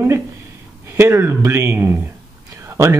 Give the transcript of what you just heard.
Helbling.